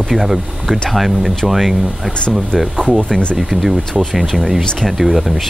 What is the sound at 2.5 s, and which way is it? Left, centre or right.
Speech, right.